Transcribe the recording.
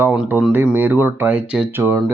ఉంటుంది. మీరు కూడా ట్రై చేసి చూడండి.